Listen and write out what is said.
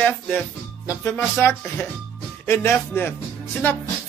9 9. N ap fè masak, e 9 9. Si n ap.